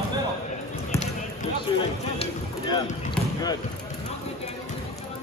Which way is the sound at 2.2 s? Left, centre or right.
Centre.